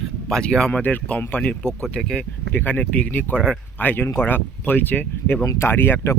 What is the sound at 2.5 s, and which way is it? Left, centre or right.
Speech, left.